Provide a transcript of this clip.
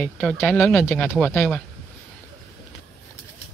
Cho trái lớn lên chừng nào thu hoạch thôi các bạn.